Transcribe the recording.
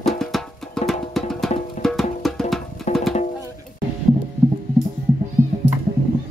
(no speech)